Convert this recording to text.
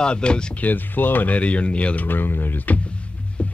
Those kids, Flo and Eddie are in the other room, and they're just.